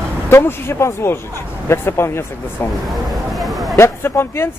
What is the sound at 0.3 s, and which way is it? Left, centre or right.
Speech, left.